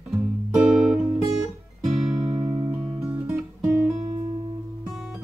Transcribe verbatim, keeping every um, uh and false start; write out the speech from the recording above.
(no speech)